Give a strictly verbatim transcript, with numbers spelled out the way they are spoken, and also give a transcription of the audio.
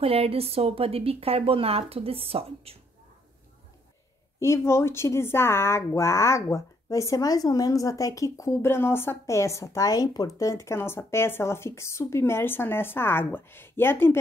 Colher de sopa de bicarbonato de sódio. E vou utilizar água. A água vai ser mais ou menos até que cubra a nossa peça, tá? É importante que a nossa peça ela fique submersa nessa água. E a temperatura